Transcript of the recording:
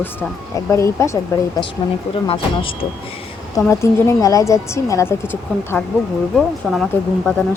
অবস্থা, একবার এই পাশ একবার এই পাশ, মানে পুরো মাথা নষ্ট। তো আমরা তিনজনেই মেলায় যাচ্ছি, মেলাতে কিছুক্ষণ থাকবো, ঘুরবো। সোনামাকে ঘুম পাতানো।